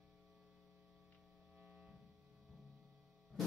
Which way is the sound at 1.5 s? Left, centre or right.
Centre.